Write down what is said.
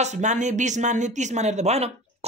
10 मान्ने, 20 मान्ने, 30 मानेर त भएन।